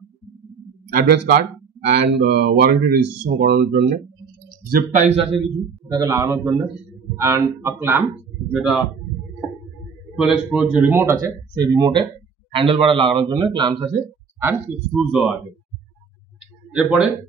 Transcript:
Address card and warranty registration করানোর জন্য, zip টাইস আছে কিছু এটাকে লাগানোর জন্য, and a clamp যেটা 12X Pro যে রিমোট আছে সেই রিমোটে হ্যান্ডেল বারে লাগানোর জন্য ক্ল্যাম্পস আছে অ্যান্ড স্ক্রুজ দেওয়া আছে। এরপরে।